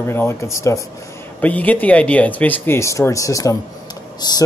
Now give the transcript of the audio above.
And all that good stuff. But you get the idea. It's basically a storage system. So.